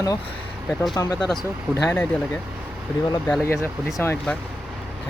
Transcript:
Petrol pump এটাত আছোঁ, সোধাই নাই এতিয়ালৈকে, সুধিব অলপ বেয়া লাগি আছে, সুধি চাওঁ একবাৰ।